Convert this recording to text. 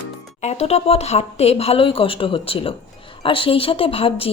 এতটা পথ হাঁটতে ভালোই কষ্ট হচ্ছিল, আর সেই সাথে ভাবছি।